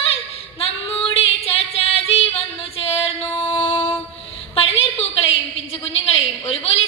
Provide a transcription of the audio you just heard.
നമ്മുടെ ചാച്ചാജി വന്നു ചേർന്നു. പനിനീർ പൂക്കളെയും പിഞ്ചു കുഞ്ഞുങ്ങളെയും ഒരുപോലെ.